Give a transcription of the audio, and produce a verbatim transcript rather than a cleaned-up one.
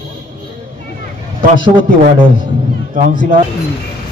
পার্শ্ববর্তী ওয়ার্ডের কাউন্সিলর।